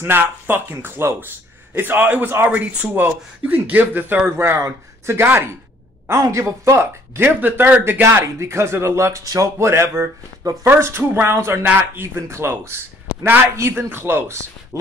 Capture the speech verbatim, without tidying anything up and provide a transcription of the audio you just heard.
Not fucking close. It's all, it was already two oh. You can give the third round to Gotti. I don't give a fuck. Give the third to Gotti because of the Lux choke, whatever. The first two rounds are not even close. Not even close.